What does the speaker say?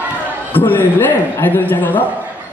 Kulimlim, Idol Jago.